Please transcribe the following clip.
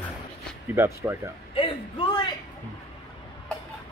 You about to strike out. It's good.